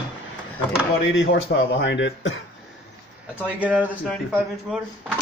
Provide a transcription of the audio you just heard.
I put about 80 horsepower behind it. That's all you get out of this 95-inch motor?